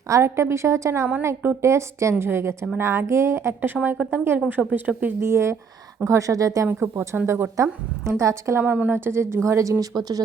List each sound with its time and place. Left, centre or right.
0.1 s a woman's voice: right
5.2 s a woman's voice: right
6.7 s a woman's voice: right
8.6 s a woman's voice: right